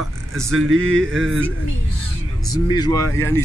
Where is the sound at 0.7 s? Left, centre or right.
Right.